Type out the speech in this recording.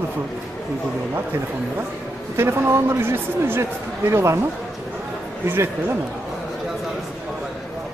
Sınıfı uyguluyorlar telefonlara. Bu telefon alanlara ücretsiz mi, ücret veriyorlar mı? Ücretli değil mi?